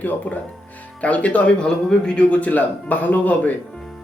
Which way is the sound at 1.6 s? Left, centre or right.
Centre.